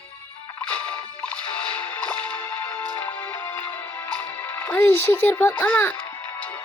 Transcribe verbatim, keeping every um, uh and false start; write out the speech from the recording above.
Ay şeker patlama.